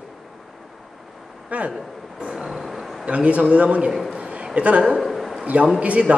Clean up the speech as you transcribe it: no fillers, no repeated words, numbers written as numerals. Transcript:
පැහැදිලිද? යංගී සමුදය ධම්මං කියන එක. එතන යම්කිසි.